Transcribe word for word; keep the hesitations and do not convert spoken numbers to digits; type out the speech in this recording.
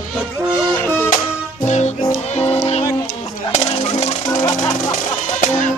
A good football team. Just throwing some black all of a sudden.